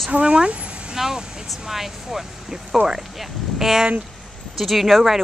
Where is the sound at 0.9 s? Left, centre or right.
Centre.